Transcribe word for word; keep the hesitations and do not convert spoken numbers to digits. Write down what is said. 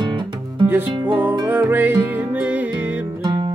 Just for a rainy evening.